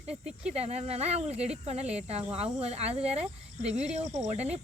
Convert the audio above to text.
திக்கி திணறினா அவங்களுக்கு எடிட் பண்ண லேட் ஆகும். அவங்க அது வேறு இந்த வீடியோ இப்போ உடனே.